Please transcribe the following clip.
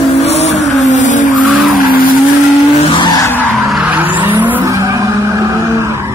(no speech)